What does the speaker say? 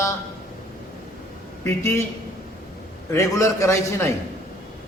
PT regular करायची नाही.